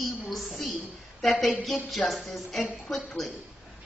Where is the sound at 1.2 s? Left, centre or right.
Centre.